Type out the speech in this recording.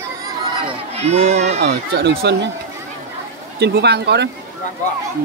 Mua ở chợ Đồng Xuân nhé. Trên Phú Vang có đấy. Phú Vang có.